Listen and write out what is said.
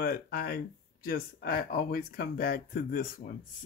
But I always come back to this one.